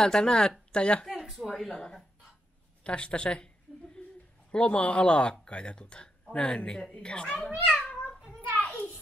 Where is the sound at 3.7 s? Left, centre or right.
Centre.